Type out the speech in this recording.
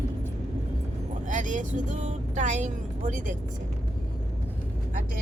আর এ শুধু টাইম ঘড়ি দেখছে। আর।